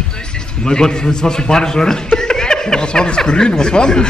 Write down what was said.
Oh mein Gott, das ist was für Badisch, oder? Was war das? Grün? Was war das?